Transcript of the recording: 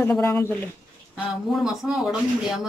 போறாங்கன்னு சொல்லு. 3 மாசமா உடம்பு முடியாம.